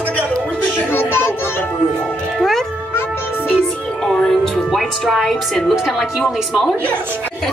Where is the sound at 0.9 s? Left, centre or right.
Left.